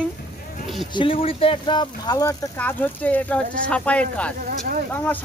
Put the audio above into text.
শিলিগুড়িতে একটা ভালো একটা কাজ হচ্ছে, এটা হচ্ছে সাফাইয়ের কাজ। আমার।